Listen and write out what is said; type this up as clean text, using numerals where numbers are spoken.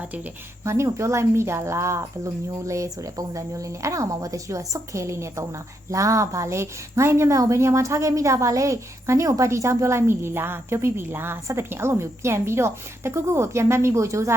တူတယ်ငါနင့်ကိုပြောလိုက်မိတာလားဘယ်လိုမျိုးလဲဆိုတဲ့ပုံစံမျိုးလေးနဲ့အဲ့ဒါအောင်မှဝတ်တရှိကစွတ်ခဲလေးနဲ့သုံးတာလားဘာလဲငါရဲ့မျက်မှန်ကိုဘယ်နေရာမှာထားခဲ့မိတာပါလဲငါနင့်ကိုပါတီချောင်းပြောလိုက်မိလေလားပြောပြီးပြီလားစသဖြင့်အဲ့လိုမျိုးပြန်ပြီးတော့တခုခုကိုပြန်မှတ်မိဖို့ကြိုးစား။